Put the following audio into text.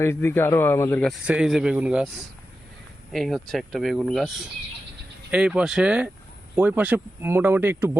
এইদিকে আরও আমাদের গাছ আছে, এই যে বেগুন গাছ, এই হচ্ছে একটা বেগুন গাছ। এই পাশে ওই পাশে মোটামুটি একটু।